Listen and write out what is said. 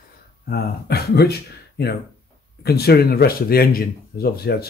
Which, you know, considering the rest of the engine has obviously had